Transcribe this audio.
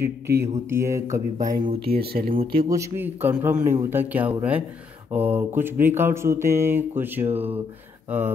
होती है, कभी बाइंग होती है, सेलिंग होती है, कुछ भी कंफर्म नहीं होता क्या हो रहा है। और कुछ ब्रेकआउट्स होते हैं, कुछ।